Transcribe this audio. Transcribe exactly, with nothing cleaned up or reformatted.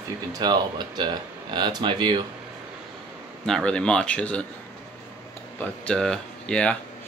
If you can tell, but uh, that's my view. Not really much, is it? But uh, yeah.